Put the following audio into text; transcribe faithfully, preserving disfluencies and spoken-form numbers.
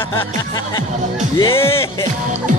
Yeah!